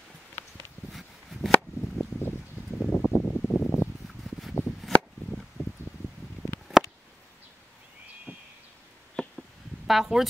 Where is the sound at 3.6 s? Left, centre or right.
Left.